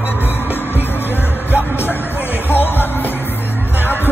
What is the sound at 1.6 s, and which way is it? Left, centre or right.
Music, left.